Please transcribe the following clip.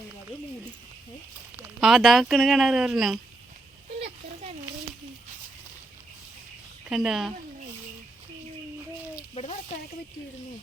ആ അതാക്കണ കിണറ് പറഞ്ഞു. കണ്ടാ? ഇവിടെ നടക്കാനൊക്കെ പറ്റിയിരുന്നു.